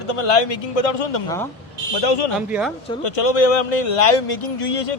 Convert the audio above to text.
તમે live making બતાવશો ને તમને? હા. બતાવશો ને? આમથી, હા, ચલો. તો ચલો ભાઈ, હવે અમને લાઈવ મેકિંગ જોઈએ છે.